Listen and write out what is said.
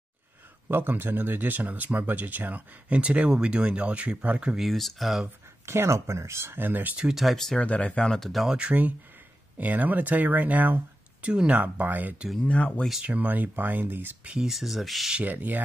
Welcome to another edition of the Smart Budget Channel, and today we'll be doing Dollar Tree product reviews of can openers. And there's two types there that I found at the Dollar Tree, and I'm going to tell you right now, do not buy it. Do not waste your money buying these pieces of shit. Yeah,